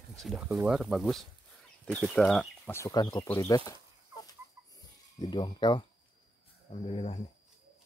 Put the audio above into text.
Sudah keluar, bagus. Nanti kita masukkan ke polybag, di dongkel. Alhamdulillah nih.